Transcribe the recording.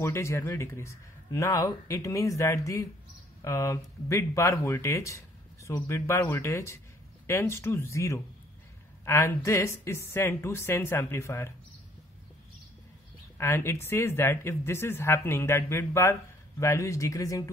Voltage here will decrease. Now it means that the bit bar voltage, so bit bar voltage tends to 0, and this is sent to sense amplifier, and it says that if this is happening, that bit bar value is decreasing to